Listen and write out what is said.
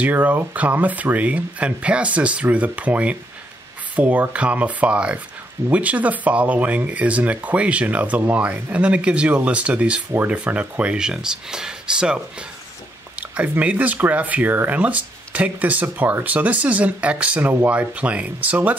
0, 3 and passes through the point 4, 5. Which of the following is an equation of the line? And then it gives you a list of these four different equations. So I've made this graph here, and let's take this apart. So this is an x and a y plane. So let's